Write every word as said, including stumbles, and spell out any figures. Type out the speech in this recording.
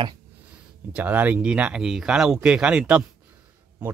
Chở gia đình đi lại thì khá là ok, khá là yên tâm. Một.